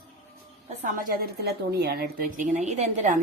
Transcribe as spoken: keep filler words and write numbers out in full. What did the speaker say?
അപ്പോൾ സമചതുരത്തിലെ തുണിയാണ് എടുത്തു വെച്ചിരിക്കുന്നത്. ഇതെന്തിനാന്ന്?